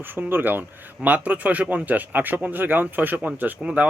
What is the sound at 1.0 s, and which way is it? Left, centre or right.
Speech, right.